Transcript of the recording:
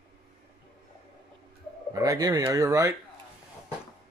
All right, give me. Are you alright?